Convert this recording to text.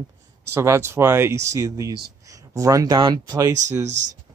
So that's why you see these rundown places.